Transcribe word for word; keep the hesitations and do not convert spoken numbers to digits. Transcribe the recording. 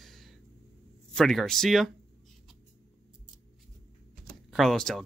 Freddie Garcia, Carlos Delgado.